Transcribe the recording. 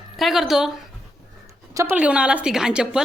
काय करतो? चप्पल घेऊन आलास ती घाण चप्पल.